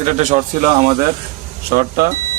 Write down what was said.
এটা একটা শর্ট ছিল আমাদের, শর্টটা।